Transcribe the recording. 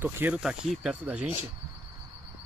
Toqueiro tá aqui perto da gente.